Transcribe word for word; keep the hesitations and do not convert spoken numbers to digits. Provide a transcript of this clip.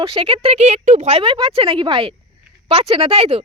সেক্ষেত্রে কি একটু ভয় ভয় পাচ্ছে নাকি ভাই? পাচ্ছে না, তাই তো?